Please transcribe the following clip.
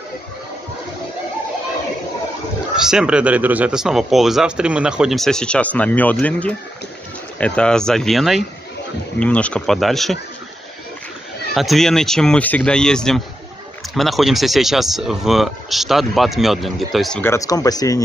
Всем привет, дорогие друзья, это снова Пол из Австрии. Мы находимся сейчас на Мёдлинге. Это за Веной, немножко подальше от Вены, чем мы всегда ездим. Мы находимся сейчас в штат Бад Мёдлинге, то есть в городском бассейне.